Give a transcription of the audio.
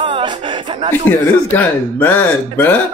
Yeah, this guy is mad, bruh.